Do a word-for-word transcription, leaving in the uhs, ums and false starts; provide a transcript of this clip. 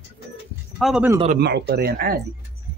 هذا بنضرب معه طيرين عادي.